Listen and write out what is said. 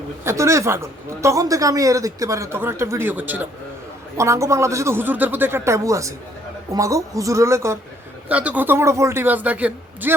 এতটাই পাগল। তখন থেকে আমি এর দেখতে পারি না। তখন একটা ভিডিও করছিলাম, অনাঙ্গ বাংলাদেশে তো হুজুরদের প্রতি একটা ট্যাবু আছে, ওমাগো হুজুর হলে কর, এত কত বড় পোল্ট্রি বাস দেখেন, যে।